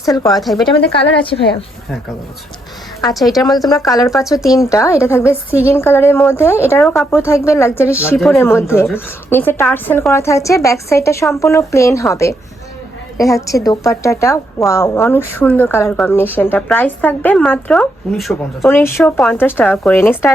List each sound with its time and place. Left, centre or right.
0.0 s speech: centre
0.3 s speech: centre
0.9 s a woman's voice: left
1.2 s a woman's voice: left
3.7 s speech: centre
13.3 s speech: centre